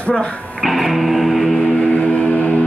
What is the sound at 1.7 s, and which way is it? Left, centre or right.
Music, centre.